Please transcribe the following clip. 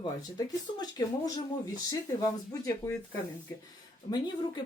Такі сумочки можемо відшити вам з будь-якої тканинки. Мені в руки.